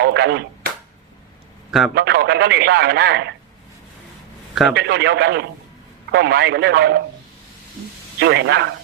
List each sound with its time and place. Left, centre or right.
0.0 s a sound: right
2.0 s speech: right
4.7 s speech: right
8.2 s speech: right